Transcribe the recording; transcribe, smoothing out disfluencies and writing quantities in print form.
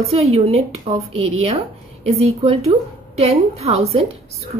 Also a unit of area is equal to 10,000 square.